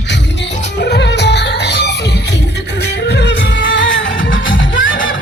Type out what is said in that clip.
కుర్రోడా, సిగ్గెందుకు వెర్రోడా?